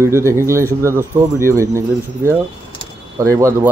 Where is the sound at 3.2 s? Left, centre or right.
Centre.